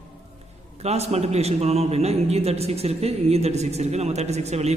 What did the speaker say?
Cross multiplication பண்ணணும் அப்படின்னா இங்கேயும் 36 இருக்குது, இங்கேயும் 36 இருக்குது. நம்ம 36 வெளியே.